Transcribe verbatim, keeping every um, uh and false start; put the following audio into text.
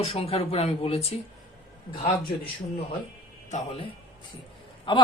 সংখ্যার উপরে আমি বলেছি ঘাত যদি শূন্য হয় তাহলে থ্রি। আবার।